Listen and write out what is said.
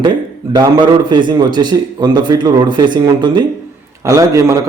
అంటే డాంబర్ road facing వచ్చేసి 100 ఫీట్లు రోడ్ ఫేసింగ్ ఉంటుంది. అలాగే మనకు.